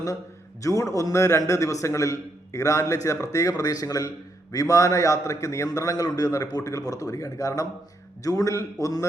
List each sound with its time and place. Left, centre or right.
0.6 s a man's voice: left